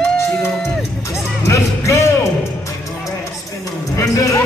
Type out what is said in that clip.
Let's go. Vendetta.